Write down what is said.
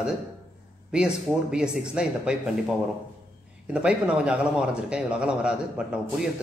BS4 BS6ல் இந்த pipe கண்டிப்பாக வரும். இந்த பைப்பு நான் கொஞ்சம் அகலமாக வரைஞ்சிருக்கேன், இவ்வளோ அகலம் வராது. பட் நம்ம புரியறதுக்கு.